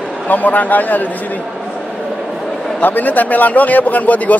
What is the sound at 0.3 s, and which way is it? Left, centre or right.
A man's voice, left.